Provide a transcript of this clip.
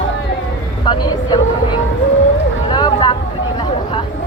ตอนนี้เสียงเพลง เริ่มดังขึ้นอีกแล้วนะคะ